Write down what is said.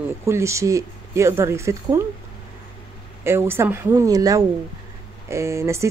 كل شيء يقدر يفيدكم. وسامحوني لو نسيت.